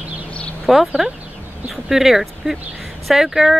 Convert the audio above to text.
Poivre? Of gepureerd. Suiker.